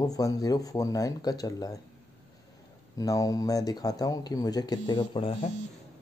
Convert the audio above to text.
1049 का चल रहा है। नाउ मैं दिखाता हूँ कि मुझे कितने का पड़ा है।